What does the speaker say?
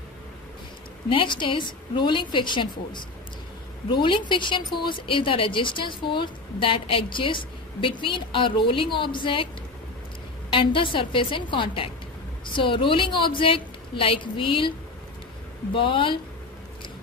Next is rolling friction force. Rolling friction force is the resistance force that exists between a rolling object and the surface in contact. So rolling object like wheel, ball,